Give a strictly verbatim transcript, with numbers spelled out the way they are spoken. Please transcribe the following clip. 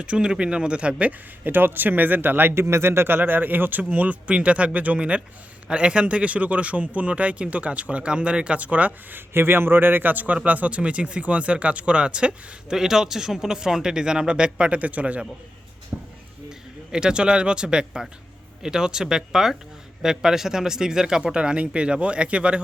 চুনরি প্রিন্টের মধ্যে থাকবে। এটা হচ্ছে magenta, light deep magenta colour. আর এই হচ্ছে মূল প্রিন্টটা থাকবে জমিনের। আর এখান থেকে শুরু করে সম্পূর্ণটাই কিন্তু কাজ করা, কামদানির কাজ করা, হেভি এমব্রয়ডারি কাজ করা, প্লাস হচ্ছে ম্যাচিং সিকোয়েন্সের কাজ করা আছে। তো এটা হচ্ছে সম্পূর্ণ ফ্রন্টের ডিজাইন। আমরা ব্যাক পার্টেতে চলে যাব। এটা চলে আসবে হচ্ছে ব্যাক পার্ট। এটা হচ্ছে back part. Back পার্টের সাথে আমরা স্লিভসের কাপড়টা রানিং পেয়ে যাব একেবারে।